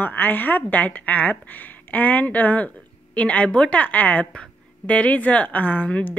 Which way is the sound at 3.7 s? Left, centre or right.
Left.